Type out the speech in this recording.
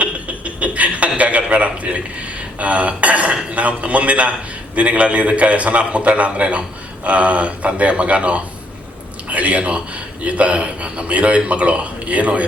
ಹಂಗಾಗದು ಬೇಡ ಅಂತೇಳಿ. ನಾವು ಮುಂದಿನ ದಿನಗಳಲ್ಲಿ ಇದಕ್ಕೆ ಸನ್ ಆಫ್ ಮುತ್ತಣ್ಣ ಅಂದ್ರೇನು, ತಂದೆಯ ಮಗನೋ, ಅಳಿಯನೋ, ಈತ ನಮ್ಮ ಹೀರೋಯಿನ್ ಮಗಳು ಏನು.